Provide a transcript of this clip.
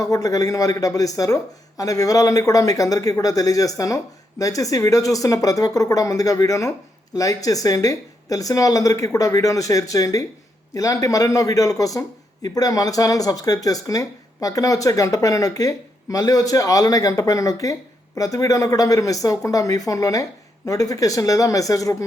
అకౌంట్లు కలిగిన వారికి డబ్బులు ఇస్తారు అనే వివరాలన్నీ కూడా మీకు అందరికీ కూడా తెలియజేస్తాను. దయచేసి వీడియో చూస్తున్న ప్రతి ఒక్కరు కూడా ముందుగా వీడియోను లైక్ చేసేయండి, తెలిసిన వాళ్ళందరికీ కూడా వీడియోను షేర్ చేయండి. ఇలాంటి మరెన్నో వీడియోల కోసం ఇప్పుడే మన ఛానల్ సబ్స్క్రైబ్ చేసుకుని పక్కనే వచ్చే గంట పైన నొక్కి, మళ్ళీ వచ్చే ఆల్ అనే గంట పైన నొక్కి ప్రతి వీడియోను కూడా మీరు మిస్ అవ్వకుండా మీ ఫోన్లోనే నోటిఫికేషన్ లేదా మెసేజ్ రూపంలో.